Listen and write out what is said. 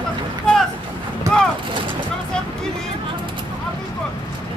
Bos, go. Kalau saya begini, habis, Bos.